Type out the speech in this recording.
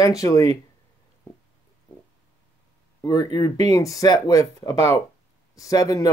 Essentially, you're being set with about 7